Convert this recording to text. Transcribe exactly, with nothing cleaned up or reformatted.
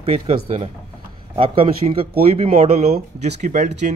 पेच कस देना। आपका मशीन का कोई भी मॉडल हो जिसकी बेल्ट चेंज।